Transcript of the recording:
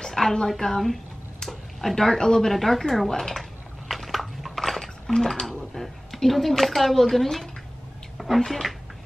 Just add like a little bit of darker or what? I'm going to add a little bit. You don't think this color will look good on you? Let me see it.